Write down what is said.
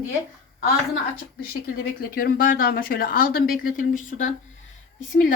Diye ağzını açık bir şekilde bekletiyorum. Bardağıma şöyle aldım bekletilmiş sudan. Bismillah.